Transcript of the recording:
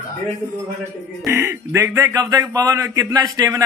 1.5 से 2 घंटा टिकेगा। देखते हैं कब तक पवन में कितना स्टेमिना।